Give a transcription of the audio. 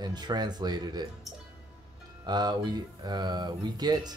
And translated it. We get